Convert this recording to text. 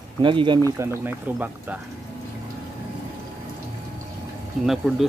Nga gigamitan og Nitrobacta, nagproduce.